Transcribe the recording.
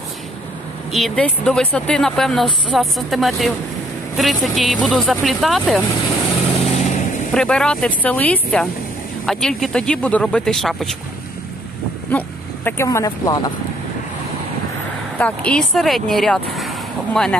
І десь до висоти, напевно, сантиметрів 30 я її буду заплітати, прибирати все листя, а тільки тоді буду робити шапочку. Ну, таке в мене в планах. Так, і середній ряд в мене.